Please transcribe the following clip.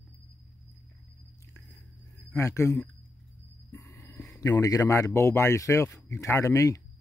Raccoon, you want to get them out of the bowl by yourself? You tired of me?